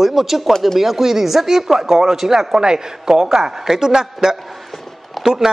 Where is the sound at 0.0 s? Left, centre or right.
Centre.